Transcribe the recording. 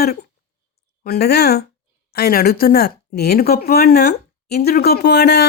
ఉండగా ఆయన అడుగుతున్నారు, నేను గొప్పవాడినా ఇంద్రుడు గొప్పవాడా?